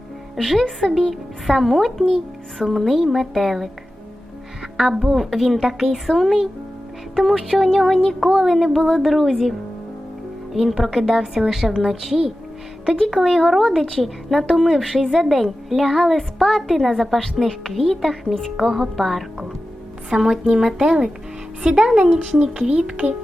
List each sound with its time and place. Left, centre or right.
0.3 s speech: centre
4.8 s speech: centre
20.1 s speech: centre